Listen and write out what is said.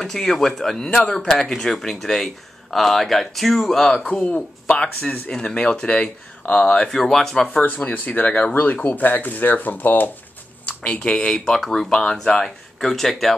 To you with another package opening today. I got two cool boxes in the mail today. If you were watching my first one, you'll see that I got a really cool package there from Paul, aka Buckaroo Banzai. Go check that.